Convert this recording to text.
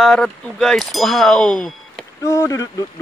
Tuh guys, wow. Duh, duh, duh, duh.